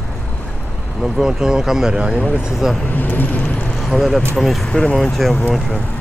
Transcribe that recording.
Mam wyłączoną kamerę, a nie mogę sobie za cholerę przypomnieć, w którym momencie ją wyłączyłem.